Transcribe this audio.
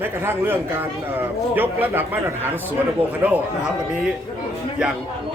ม้กระทั่งเรื่องการ ยกระดับมาตรฐานสวนอะโวคาโดนะครับวันนี้ อย่าง